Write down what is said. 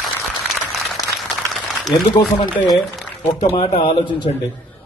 ఎందుకోసమంటే ఒక్క మాట ఆలోచించండి.